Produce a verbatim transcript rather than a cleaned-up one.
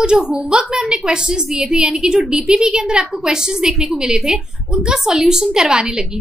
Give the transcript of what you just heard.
जो होमवर्क में हमने क्वेश्चंस दिए थे, यानी कि जो D P P के अंदर आपको क्वेश्चंस देखने को मिले थे, उनका सॉल्यूशन करवाने लगी।